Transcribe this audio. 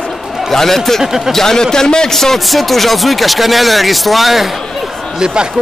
Il y en a tellement qui sont ici aujourd'hui que je connais leur histoire, les parcours.